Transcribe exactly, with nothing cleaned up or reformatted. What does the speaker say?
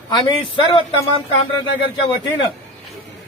आम्ही सर्व तमाम कामराजनगरच्या वतीनं.